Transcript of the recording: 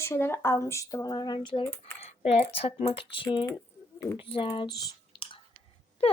Şeyleri almıştı bana öğrencilerim. Böyle takmak için güzel.